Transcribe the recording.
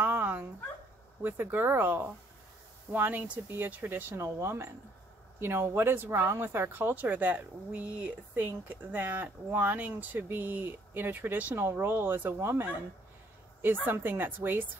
Wrong with a girl wanting to be a traditional woman? You know, what is wrong with our culture that we think that wanting to be in a traditional role as a woman is something that's wasteful?